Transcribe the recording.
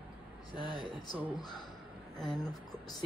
So that's all. And of course,